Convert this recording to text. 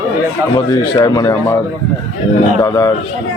আমাদের স্যার মানে আমার দাদার।